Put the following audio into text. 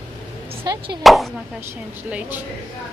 R$ 7 uma caixinha de leite.